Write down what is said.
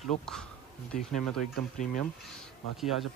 Look देखने में तो एकदम प्रीमियम। बाकी आज।